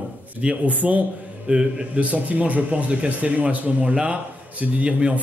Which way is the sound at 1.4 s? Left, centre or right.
Right.